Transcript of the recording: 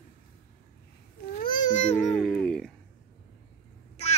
De.